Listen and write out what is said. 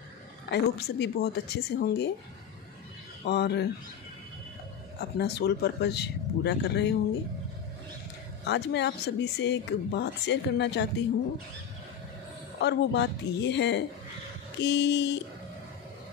I hope सभी बहुत अच्छे से होंगे और अपना सोल पर्पज पूरा कर रहे होंगे। आज मैं आप सभी से एक बात शेयर करना चाहती हूँ और वो बात ये है कि।